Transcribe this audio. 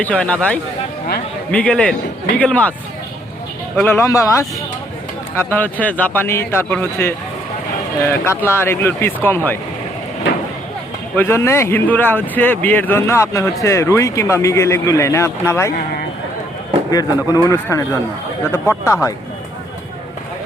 বেশি হয় না ভাই? হ্যাঁ। মিগেল মাছ, ওগুলো লম্বা মাছ। আপনার হচ্ছে জাপানি, তারপর হচ্ছে কাতলা, আর এগুলোর পিস কম হয়। ওই জন্যে হিন্দুরা হচ্ছে বিয়ের জন্য আপনার হচ্ছে রুই কিংবা মিগেল এগুলো নেয় না, না ভাই? বিয়ের জন্য, কোনো অনুষ্ঠানের জন্য, যাতে পট্টা হয়।